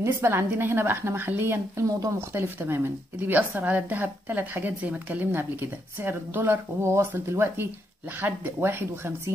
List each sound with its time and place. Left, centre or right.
0.2 s speech: right
1.9 s speech: right
2.1 s speech: right